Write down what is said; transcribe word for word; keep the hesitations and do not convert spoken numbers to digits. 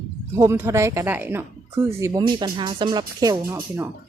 ห่มเท่าใดก็ได้เนาะคือสิบ่มีปัญหาสำหรับ kale เนาะพี่น้อง.